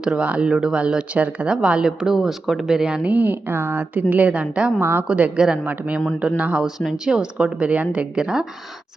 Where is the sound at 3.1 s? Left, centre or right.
Right.